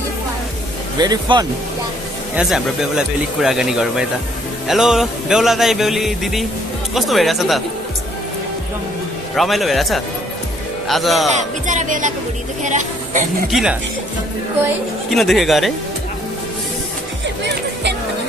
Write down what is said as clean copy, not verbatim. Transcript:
Very fun. यहाँ चाहिँ हाम्रो बेहुला बेहुली कुराकानी गरौँ है त। हेलो बेहुला दाई, बेहुली दिदी, कस्तो भइरहेछ त? रमाइलो भइरहेछ आज? बिचरा बेहुलाको भुँडी दुखेर। किन? किन दुखेको अरे?